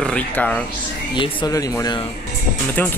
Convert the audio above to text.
Rica. Y es solo limonada. Me tengo que